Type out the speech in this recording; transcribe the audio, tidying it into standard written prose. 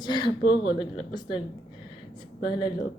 Kaya po ako naglabas ng sama ng loob.